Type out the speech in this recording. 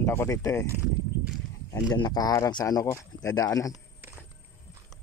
Ako dito eh. Andyan nakaharang sa ano ko, dadaanan.